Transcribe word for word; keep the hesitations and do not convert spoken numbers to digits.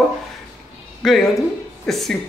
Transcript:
Ganhando esses